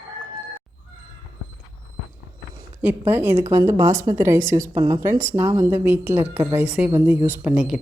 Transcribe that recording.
இப்போ இதுக்கு வந்து பாஸ்மதி ரைஸ் யூஸ் பண்ணலாம் ஃப்ரெண்ட்ஸ். நான் வந்து வீட்டில் இருக்கிற ரைஸே வந்து யூஸ் பண்ணிக்கிட்டேன்.